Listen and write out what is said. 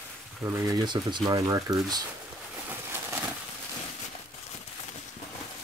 I mean, I guess if it's 9 records.